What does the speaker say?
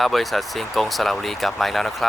บริษัทเซียงกงสระบุรีกลับมาอีกแล้วนะครั